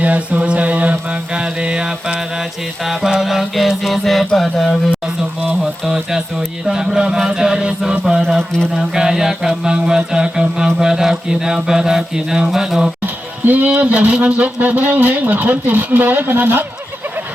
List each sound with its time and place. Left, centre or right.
0.0 s mantra: right
2.8 s music: centre
5.8 s mantra: centre
8.4 s speech: centre
8.7 s mantra: centre
13.4 s speech: right